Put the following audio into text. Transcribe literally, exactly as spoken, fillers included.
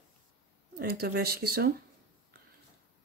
এই তো বেশ কিছু।